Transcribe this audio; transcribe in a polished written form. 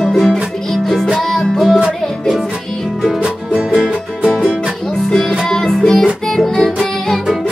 Escrito está por el destino, mío serás eternamente.